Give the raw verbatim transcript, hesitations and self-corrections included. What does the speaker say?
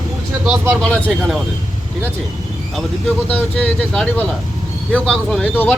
উড়ছে, দশ বার বানাচ্ছে এখানে আমাদের, ঠিক আছে। আবার দ্বিতীয় কথা হচ্ছে, এই যে গাড়িওয়ালা কেউ কাগজ শোনে, এই তো ওভার।